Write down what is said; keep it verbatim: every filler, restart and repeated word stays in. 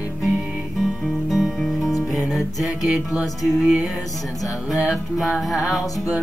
It's been a decade plus two years since I left my house, but